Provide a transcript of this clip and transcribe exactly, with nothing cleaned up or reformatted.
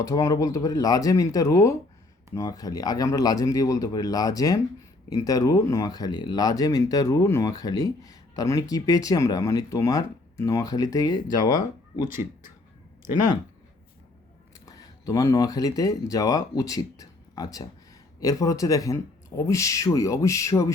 অথবা আমরা বলতে পারি লাজেম ইনতা রু নোয়াখালী। আগে আমরা লাজেম দিয়ে বলতে পারি লাজেম ইনতা রু নোয়াখালী, লাজেম ইনতা রু নোয়াখালী। তার মানে কি পেয়েছি আমরা? মানে তোমার নোয়াখালীতে যাওয়া উচিত, তাই না? তোমার নোয়াখালীতে যাওয়া উচিত। আচ্ছা, এরপর হচ্ছে দেখেন অবশ্যই অবশ্যই। অবশ্যই।